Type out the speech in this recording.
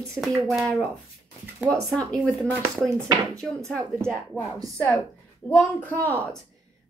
To be aware of. What's happening with the masculine today? Jumped out the deck. Wow. So, one card.